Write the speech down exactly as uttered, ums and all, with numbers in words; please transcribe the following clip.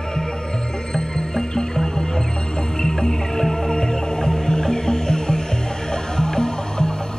(no speech)